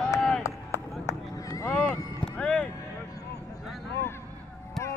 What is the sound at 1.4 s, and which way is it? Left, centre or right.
Honk, left.